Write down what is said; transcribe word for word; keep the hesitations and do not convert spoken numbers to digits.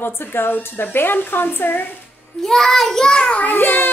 To go to their band concert. Yeah, yeah! Yeah!